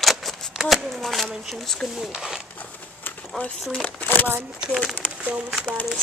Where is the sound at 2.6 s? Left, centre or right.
Left.